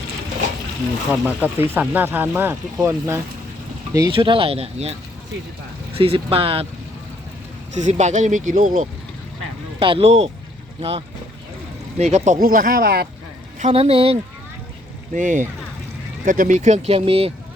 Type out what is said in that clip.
นี่ทอดมาก็สีสันน่าทานมากทุกคนนะ อย่างนี้ชุดเท่าไหร่เนี่ยอย่างเงี้ย 40 บาท 40 บาท 40 บาทก็จะมีกี่ลูกลูก 8 ลูก 8 ลูกเนาะ นี่ก็ตกลูกละ 5 บาท เท่านั้นเอง นี่ ก็จะมีเครื่องเคียงมี